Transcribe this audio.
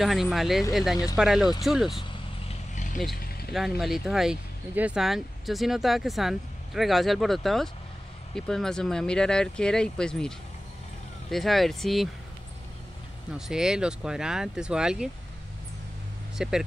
Los animales, el daño es para los chulos. Mire, los animalitos ahí. Ellos estaban, yo sí notaba que estaban regados y alborotados. Y pues me asomé a mirar a ver qué era y pues mire. Entonces a ver si, no sé, los cuadrantes o alguien se percata.